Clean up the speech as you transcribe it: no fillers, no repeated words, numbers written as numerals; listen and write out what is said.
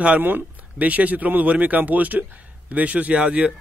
ہارمون، بیٚیہِ چھُ اَسہِ یہِ ترٛوومُت ؤرمی کمپوسٹ، بیٚیہِ چھُس یہِ حظ یہِ۔